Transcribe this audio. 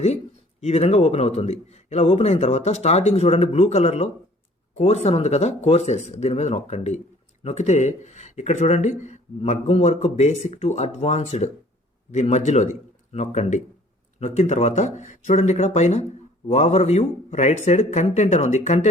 ఇది ఈ విధంగా ఓపెన్ అవుతుంది. ఇలా ఓపెన్ అయిన తర్వాత స్టార్టింగ్ చూడండి, బ్లూ కలర్లో కోర్స్ అని ఉంది కదా, కోర్సెస్, దీని మీద నొక్కండి. నొక్కితే ఇక్కడ చూడండి, మగ్గం work basic to advanced, దీని మధ్యలోది నొక్కండి. నొక్కిన తర్వాత చూడండి, ఇక్కడ పైన over view right side content అని ఉంది. కంటెంట్.